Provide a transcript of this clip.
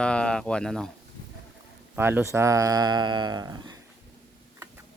Kuan ano. Palo sa.